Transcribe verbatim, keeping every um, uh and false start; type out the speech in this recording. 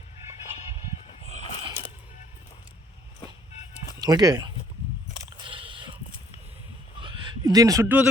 Okay, దీని చుట్టూ.